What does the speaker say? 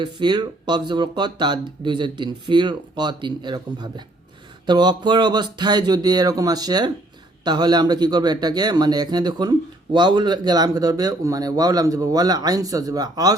ফির, কফ জবর ক, তা দুই জের তিন, ফির ক তিন, এরকম ভাবে। তারপর অক্ষর অবস্থায় যদি এরকম আসে তাহলে আমরা কি করবো এটাকে, মানে এখানে দেখুন ওয়াউল লামকে ধরবে, মানে ওয়াও লাম জবর ওয়ালা আইন স জবর।